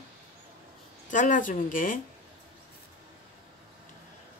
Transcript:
잘라주는 게.